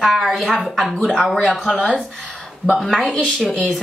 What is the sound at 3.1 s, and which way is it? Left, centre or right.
Speech, centre.